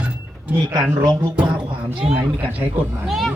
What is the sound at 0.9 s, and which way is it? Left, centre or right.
Speech, right.